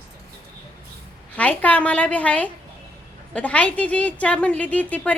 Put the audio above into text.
हाय कामाला बी हाय, पण हाय तिची इच्छा म्हणली ती.